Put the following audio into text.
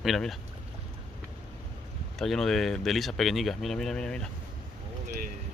Mira, mira. Está lleno de lisas pequeñicas. Mira, mira, mira, mira.